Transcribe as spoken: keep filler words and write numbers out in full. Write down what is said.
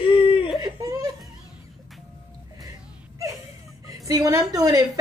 See, when I'm doing it